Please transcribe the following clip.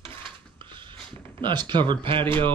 Nice covered patio.